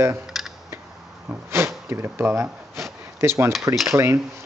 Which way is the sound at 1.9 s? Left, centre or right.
Right.